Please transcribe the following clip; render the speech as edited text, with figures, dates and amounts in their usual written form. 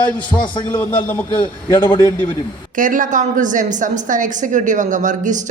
വിശ്വാസങ്ങൾ വന്നാൽ നമുക്ക് ഇടപെടേണ്ടി വരും. കേരള കോൺഗ്രസ് എം സംസ്ഥാന എക്സിക്യൂട്ടീവ് അംഗം വർഗീസ്.